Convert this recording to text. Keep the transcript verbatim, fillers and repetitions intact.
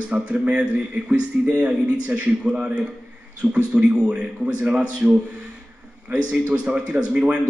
Sta a tre metri e quest'idea che inizia a circolare su questo rigore, come se la Lazio avesse vinto questa partita sminuendo.